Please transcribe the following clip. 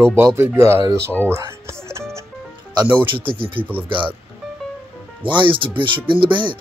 Go bump and grind. It's all right. I know what you're thinking, people of God. Why is the bishop in the bed?